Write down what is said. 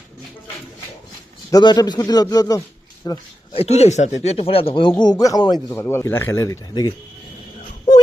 দাদা, একটা বিস্কুট দিল দিল দিল দিল। এই তুই যাইস সাথে, তুই একটু পরে আদর হুগু হুগু খাবার মারি দিতে পারি। কিলা খেলে দিতে দেখি।